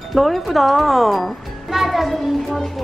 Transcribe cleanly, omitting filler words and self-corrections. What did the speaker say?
너무 예쁘다. 맞아, 너무.